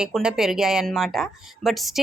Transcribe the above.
లేకుండా పెరిగాయి అన్నమాట. But still.